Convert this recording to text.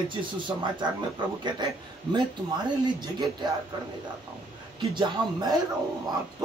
सुसमाचार में प्रभु कहते हैं, मैं तुम्हारे लिए जगह तैयार करने जाता हूँ कि जहां मैं रहूं वहां।